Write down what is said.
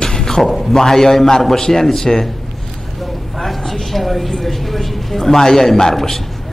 خب مهیای مرگ باشه یعنی چه؟ فرد چه شرایطی داشته باشه که مهیای مرگ باشه.